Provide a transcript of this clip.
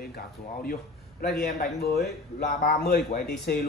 Lên cả số audio. Đây thì em đánh với loa 30 của ETC.